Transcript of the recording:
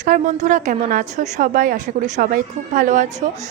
নমস্কার বন্ধুরা, কেমন আছো সবাই? আশা করি সবাই খুব ভালো আছো।